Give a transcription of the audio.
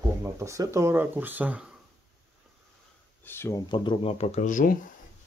Комната с этого ракурса. Все вам подробно покажу.